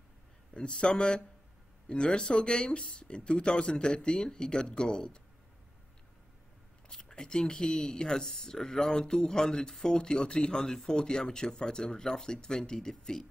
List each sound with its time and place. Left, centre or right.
0.6 s speech: left
6.9 s speech: centre